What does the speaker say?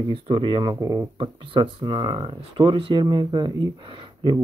Историю я могу подписаться на сторис Ермека и.